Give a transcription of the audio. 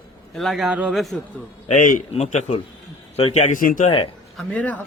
এলাকা আরো ব্যবসা তো। এই মুখটা খুল, তোর কি আগে চিনতো? হ্যাঁ। আমি এর।